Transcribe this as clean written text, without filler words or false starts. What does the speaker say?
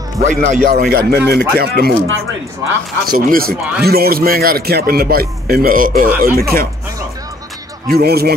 Right now, y'all ain't got nothing in the camp to move. Not ready. So listen, you the only man got a camp in the bike in the camp. You the only one.